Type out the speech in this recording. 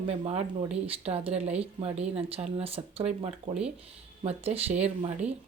ಒಮ್ಮೆ ಮಾಡಿ ನೋಡಿ. ಇಷ್ಟ ಆದರೆ ಲೈಕ್ ಮಾಡಿ, ನನ್ನ ಚಾನಲ್ನ ಸಬ್ಸ್ಕ್ರೈಬ್ ಮಾಡ್ಕೊಳ್ಳಿ ಮತ್ತು ಶೇರ್ ಮಾಡಿ.